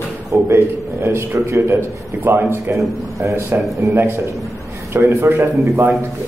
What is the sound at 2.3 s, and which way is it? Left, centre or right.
A man's voice, right.